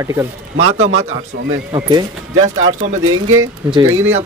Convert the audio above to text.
Article मात्र मात्र 800 में। ओके, जस्ट 800 में देंगे, कहीं नहीं।